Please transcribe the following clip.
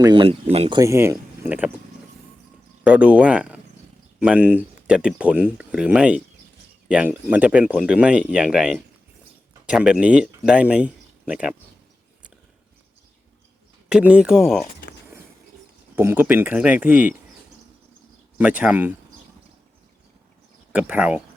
หนึ่งมันค่อยแห้งนะครับ เราดูว่า มันจะติดผลหรือไม่ อย่างมันจะเป็นผลหรือไม่อย่างไร ชำแบบนี้ได้ไหมนะครับ คลิปนี้ก็ ผมก็เป็นครั้งแรกที่มาชำ กะเพรา